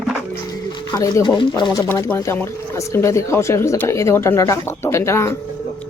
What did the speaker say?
আর এই দেখো, বারো মাসে বানাতে বানাতে আমার আইসক্রিমটা দিয়ে খাওয়া শেষ হয়েছে। এই দেখো ডান্ডাটা, ডান্ডা।